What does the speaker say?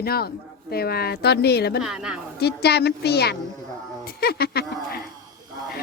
น้อง แต่ว่าตอนนี้แล้วมัน จิตใจมันเปลี่ยน พี่น้องเอ้ย